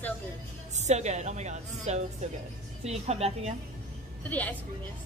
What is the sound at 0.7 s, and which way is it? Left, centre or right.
A woman's voice, right.